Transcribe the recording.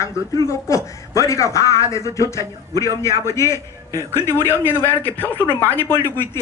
장도 즐겁고 머리가 환해서 좋잖요. 우리 엄니 아버지. 예, 근데 우리 엄니는 왜 이렇게 평수를 많이 벌리고 있대?